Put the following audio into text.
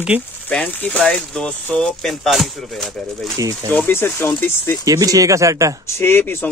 की पैंट की प्राइस 245 रुपए है प्यारे भाई। ठीक है। 24 से 34। ये भी 6 का सेट है। 6 पीसों।